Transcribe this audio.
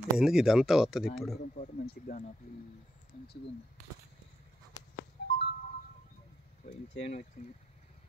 ఎందుకు ఇదంతా వస్తుంది ఇప్పుడు? సాయంత్రం పూట మంచిగా కానొస్తుంది, మంచిగా ఉంది. పోయిన చేను వచ్చింది.